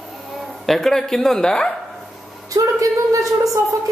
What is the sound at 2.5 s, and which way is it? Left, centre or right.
Speech, right.